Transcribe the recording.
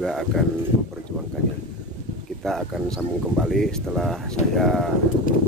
Akan memperjuangkannya. Kita akan sambung kembali setelah saya.